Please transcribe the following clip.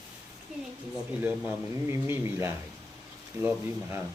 รอบที่แล้วมามึงไม่มีลาย รอบนี้มา